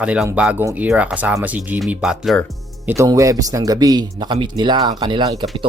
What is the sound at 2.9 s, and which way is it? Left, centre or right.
A man's voice, centre.